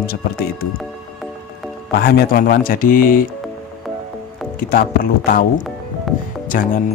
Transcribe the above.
Seperti itu. Paham ya teman-teman? Jadi kita perlu tahu, jangan.